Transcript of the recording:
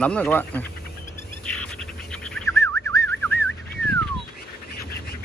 Lắm rồi các bạn.